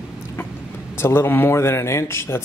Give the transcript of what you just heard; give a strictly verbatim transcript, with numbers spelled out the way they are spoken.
It's a little more than an inch. That's